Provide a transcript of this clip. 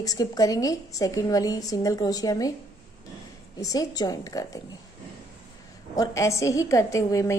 Skip करेंगे, second वाली single crochet में इसे जॉइंट कर देंगे और ऐसे ही करते हुए मैं।